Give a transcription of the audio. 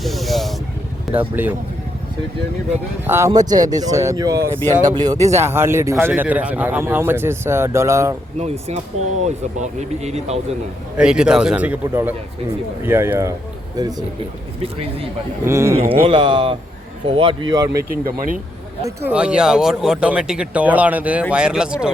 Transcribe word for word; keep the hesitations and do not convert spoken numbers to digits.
W. Safety any brother? How much uh, this uh, Showing yourself. B M W? This is a Harley Davidson. Harley Davidson, Harley How, how much is uh, dollar? No, in Singapore it's about maybe eighty thousand. Uh. eighty thousand. Singapore dollar. Yeah, expensive. Mm. Yeah, yeah. That is It's a bit crazy, but No lah. For what we are making the money? Yeah, automatic ടോളാണിത്, wireless.